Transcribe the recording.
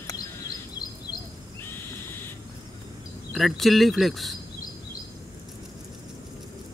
Red chilli flakes.